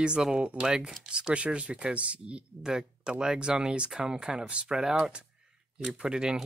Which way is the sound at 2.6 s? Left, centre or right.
Right.